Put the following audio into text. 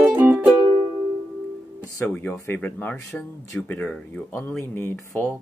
So your favorite Martian, Jupiter, you only need 4